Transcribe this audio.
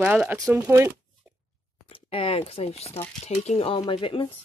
Well, at some point, because I've stopped taking all my vitamins.